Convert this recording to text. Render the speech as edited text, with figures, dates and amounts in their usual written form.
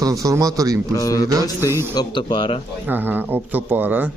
Трансформатор імпульсний, да? Ось стоїть оптопара. Ага, оптопара.